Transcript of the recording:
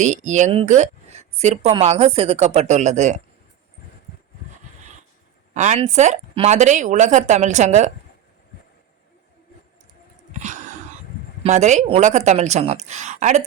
எங்கு சிற்பமாக செதுக்கப்பட்டுள்ளது? ஆன்சர் மதுரை உலக தமிழ்ச்சங்க. மதுரை உலக தமிழ்ச்சங்கம். அடுத்து.